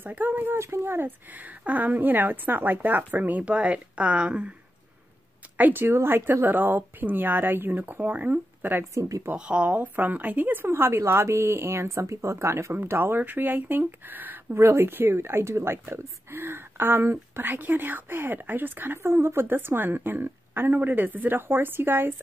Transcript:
Like, oh my gosh, piñatas. You know, it's not like that for me, but I do like the little piñata unicorn that I've seen people haul from, I think it's from Hobby Lobby, and some people have gotten it from Dollar Tree, I think. Really cute. I do like those. But I can't help it. I just kind of fell in love with this one, and I don't know what it is. Is it a horse, you guys?